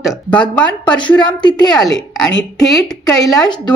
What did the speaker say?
भगवान परशुराम तिथे आले आणि थेट कैलाश.